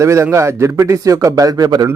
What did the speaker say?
అదేవిధంగా జెడ్పీటీసీ యొక్క ballot paper రెండు.